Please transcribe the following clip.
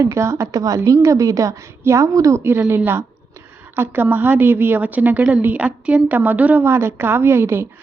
ವರ್ಗ ಅಥವಾ ಲಿಂಗಭೇದ ಯಾವುದೂ ಇರಲಿಲ್ಲ. ಅಕ್ಕ ಮಹಾದೇವಿಯ ವಚನಗಳಲ್ಲಿ ಅತ್ಯಂತ ಮಧುರವಾದ ಕಾವ್ಯ ಇದೆ.